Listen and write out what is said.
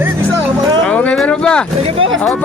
Okay, meron pa? Oh,